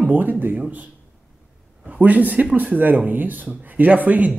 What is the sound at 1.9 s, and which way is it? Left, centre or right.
Speech, right.